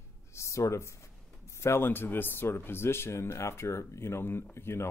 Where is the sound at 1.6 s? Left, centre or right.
Left.